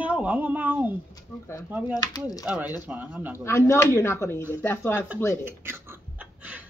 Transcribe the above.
No, I want my own. Okay. Why we got to split it? All right, that's fine. I'm not going. I know you're not going to eat it. That's why I split it.